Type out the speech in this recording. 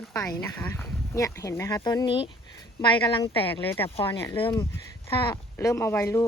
ไปนะคะ เนี่ยเห็นไหมคะต้นนี้ ใบกำลังแตกเลยแต่พอเนี่ยเริ่มถ้าเริ่มเอาไว้ลูก